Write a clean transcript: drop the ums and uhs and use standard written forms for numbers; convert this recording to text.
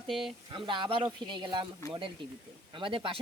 আমরা আবারও ফিরে গেলাম মডেল টিভিতে। আমাদের পাশে।